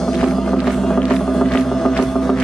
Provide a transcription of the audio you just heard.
(no speech)